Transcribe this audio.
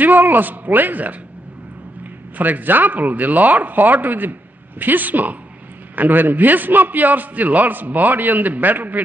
Frivolous pleasure. For example, the Lord fought with Bhisma, and when Bhisma pierced the Lord's body on the battlefield